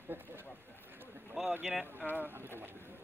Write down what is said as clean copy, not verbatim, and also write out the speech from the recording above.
O gine.